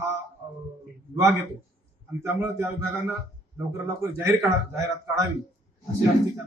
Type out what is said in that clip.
हा विभाग येतो आणि त्यामुळे त्या विभागानं लवकरात लवकर जाहिरात काढावी अशी आमची त्यांना.